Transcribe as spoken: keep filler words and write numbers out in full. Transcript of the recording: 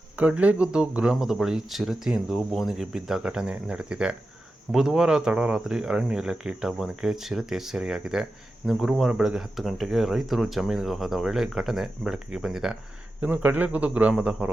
ಕಡ್ಲೆಗುದ್ದು ಗ್ರಾಮದ ಬಳಿ ಚಿರತೆಯೊಂದು ಬೋನಿಗೆ ಬಿದ್ದ ಘಟನೆ ನಡೆದಿದೆ. ಬುಧವಾರ ತಡರಾತ್ರಿ ಅರಣ್ಯ ಇಲಾಖೆ ಇಟ್ಟ ಬೋನಿಗೆ ಚಿರತೆ ಸೆರೆಯಾಗಿದೆ. ಇನ್ನು ಗುರುವಾರ ಬೆಳಗ್ಗೆ ಹತ್ತು ಗಂಟೆಗೆ ರೈತರು ಜಮೀನಿಗೆ ಹೋದ ವೇಳೆ ಘಟನೆ ಬೆಳಕಿಗೆ ಬಂದಿದೆ. ಇನ್ನು ಕಡ್ಲೆಗುದ್ದು ಗ್ರಾಮದ ಹೊರ.